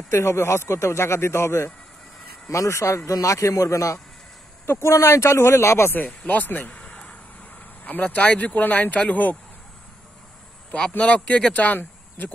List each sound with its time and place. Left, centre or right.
0.1 s speech: left
2.5 s a man's voice: left
4.6 s speech: left
4.9 s speech: left
5.9 s speech: left
6.7 s a sound: left
7.8 s speech: left
11.0 s speech: left
11.5 s speech: left